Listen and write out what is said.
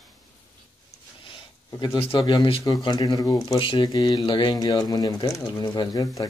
Okay दोस्तों, अभी हम इसको कंटेनर को ऊपर से एक लगाएंगे एल्युमिनियम फाइल का, ताकि।